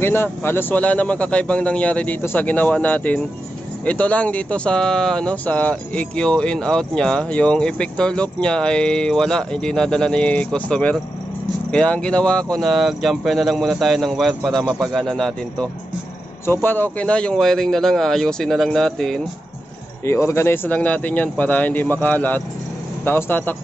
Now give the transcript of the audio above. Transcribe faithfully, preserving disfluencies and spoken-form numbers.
Okay na, halos wala namang kakaibang nangyari dito sa ginawa natin. Ito lang dito sa ano sa E Q in out niya, yung effector loop niya ay wala, hindi nadala ni customer. Kaya ang ginawa ko, nag-jumper na lang muna tayo ng wire para mapagana natin to. So far okay na, yung wiring na lang, aayusin na lang natin. I-organize na lang natin yan para hindi makalat. Tapos tatak